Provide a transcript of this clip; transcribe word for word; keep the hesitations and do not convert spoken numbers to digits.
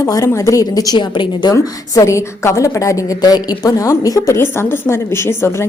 வர மாதிரி இருந்துச்சு அப்படின்னதும், சரி கவலைப்படாதீங்க, இப்போ நான் மிகப்பெரிய சந்தோஷமான விஷயம் சொல்றேன்.